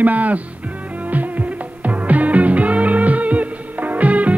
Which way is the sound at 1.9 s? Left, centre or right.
Right.